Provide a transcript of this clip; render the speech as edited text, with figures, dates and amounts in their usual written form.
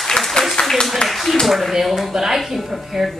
The first year there's been a keyboard available, but I came prepared.